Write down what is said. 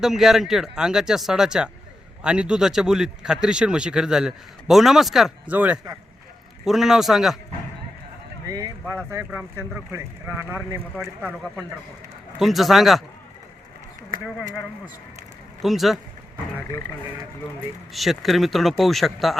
एकदम गॅरंटेड अंगाच्या सडाच्या आणि दुधाच्या बोलीत खात्रीशीर म्हशी खरेदी झाल्या. भाऊ नमस्कार, जवळ आहे. पूर्ण नाव सांगा. मी बाळासाहेब रामचंद्र खुळे, राहणार नेमतवाडी, तालुका पंढरपूर. तुमचं सांगा. सुखदेव गंगाराम बसू. तुमचं? महादेव पंढरीनाथ लोंढे. शेतकरी मित्रांनो, पाहू शकता.